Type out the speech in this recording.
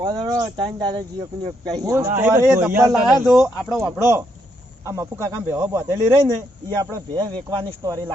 ત્રણ દાડા જીવકની એક હું સ્ટોરી દબ્બર લાયો તો આપણો વાપડો આ મફુ કાકા ભેહો બોધેલી રહી ને એ આપણે ભે વેકવાની સ્ટોરી.